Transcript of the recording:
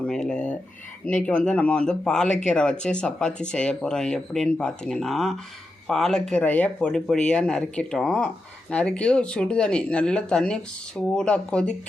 சமையல். இன்றைக்கி வந்து நம்ம வந்து பாலக்கீரை வச்சு சப்பாத்தி செய்ய போகிறோம். எப்படின்னு பார்த்தீங்கன்னா, பாலக்கீரையை பொடி பொடியாக நறுக்கிட்டோம். நறுக்கி சுடுதண்ணி நல்லா தண்ணி சூடாக கொதிக்க.